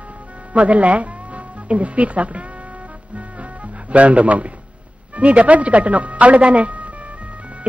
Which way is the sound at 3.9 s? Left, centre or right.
Right.